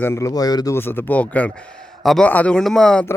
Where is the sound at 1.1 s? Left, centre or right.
Left.